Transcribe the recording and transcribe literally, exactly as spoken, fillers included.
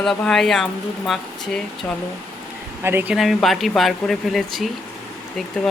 দাদা ভাই আমদুধ মাখছে, চলো। আর এখানে আমি বাটি বার করে ফেলেছি, দেখতে।